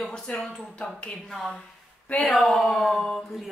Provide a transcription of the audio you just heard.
Forse non tutta, perché No. Però.